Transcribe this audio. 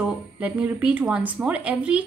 So let me repeat once more. Every